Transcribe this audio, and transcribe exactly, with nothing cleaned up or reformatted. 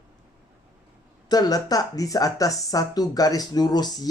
Terletak di atas satu garis lurus.